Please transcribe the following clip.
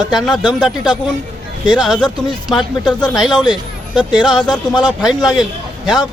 त्यांना दमदाटी टाकून 13,000 तुम्ही स्मार्ट मीटर जर नाही लावले तर 13,000 तुम्हाला फाईन लागेल. ह्या.